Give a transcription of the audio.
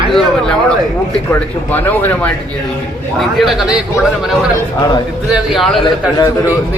എല്ലാം കൂടെ കൂട്ടിക്കുഴച്ച് മനോഹരമായിട്ട് ചെയ്തിരിക്കുന്നു. നിധിയുടെ കഥയൊക്കെ വളരെ മനോഹരം. ഇത്രയധികം ആളുകളെ തടിച്ചുകൂടി.